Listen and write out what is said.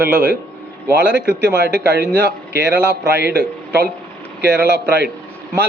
എന്നുള്ളത് വളരെ കൃത്യമായിട്ട് കഴിഞ്ഞ Kerala pride, 12th Kerala pride.